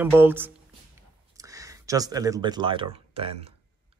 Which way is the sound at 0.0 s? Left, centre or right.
Centre.